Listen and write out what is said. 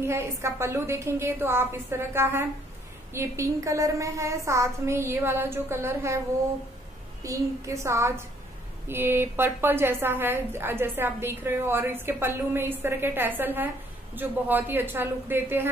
है। इसका पल्लू देखेंगे तो आप इस तरह का है, ये पिंक कलर में है, साथ में ये वाला जो कलर है वो पिंक के साथ ये पर्पल जैसा है, जैसे आप देख रहे हो। और इसके पल्लू में इस तरह के टैसल है जो बहुत ही अच्छा लुक देते हैं।